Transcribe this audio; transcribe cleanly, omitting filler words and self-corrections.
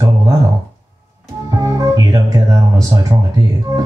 Got all that on. You don't get that on a Sytronic, do you?